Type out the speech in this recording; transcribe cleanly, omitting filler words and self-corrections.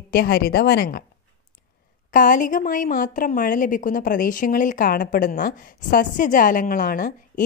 നിത്യഹരിത വനങ്ങൾ. കാലികമായി മാത്രം മഴ ലഭിക്കുന്ന പ്രദേശങ്ങളിൽ കാണപ്പെടുന്ന സസ്യജാലങ്ങളാണ്.